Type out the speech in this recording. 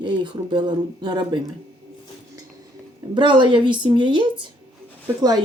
Я їх робила рабими. Брала я 8 яєць, пекла.